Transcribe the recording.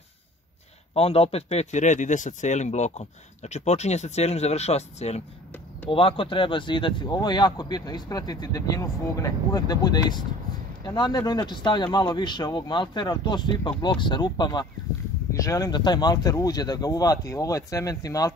Pa onda opet peti red ide sa celim blokom. Znači počinje sa celim, završava sa celim. Ovako treba zidati. Ovo je jako bitno, ispratiti debljinu fugne, uvek da bude isto. Ja namerno inače stavljam malo više ovog maltera, ali to su ipak blok sa rupama i želim da taj malter uđe, da ga uvati. Ovo je cementni malter.